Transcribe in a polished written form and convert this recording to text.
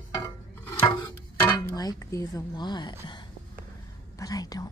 I like these a lot, but I don't